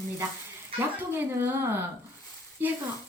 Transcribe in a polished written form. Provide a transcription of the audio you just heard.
약통에는 얘가.